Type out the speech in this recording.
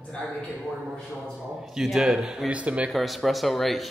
Did I make it more emotional as well? You did. We used to make our espresso right